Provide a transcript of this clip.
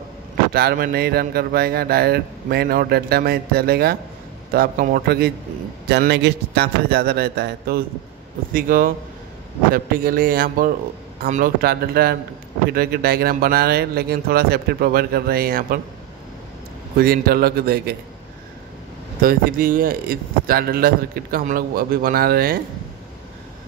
Star में नहीं run कर पाएगा, डायरेक्ट मेन और डेल्टा में चलेगा, तो आपका मोटर की चलने की चांसेस ज़्यादा रहता है। तो उसी को सेफ्टी के लिए यहाँ पर हम लोग star delta feeder की डायग्राम बना रहे हैं, लेकिन थोड़ा सेफ्टी प्रोवाइड कर रहे हैं यहाँ पर कुछ इंटरलॉक दे के। तो इसीलिए इस star delta circuit को हम लोग अभी बना रहे हैं।